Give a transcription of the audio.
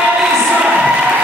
Алиса!